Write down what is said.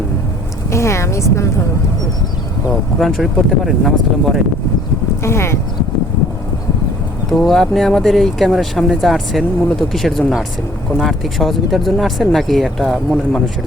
হ্যাঁ, আমি ইসলাম ধর্ম। ও, কোরআন শরীফ পড়তে পারেন, নামাজ কালাম পড়েন? হ্যাঁ। তো আপনি আমাদের এই ক্যামেরার সামনে যা আসছেন, মূলত কিসের জন্য আসছেন? কোনো আর্থিক সহযোগিতার জন্য আসছেন নাকি একটা মনের মানুষের?